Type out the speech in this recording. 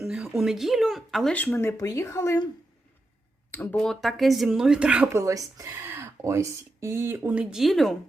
У неділю, але ж ми не поїхали, бо таке зі мною трапилось. Ось. І у неділю.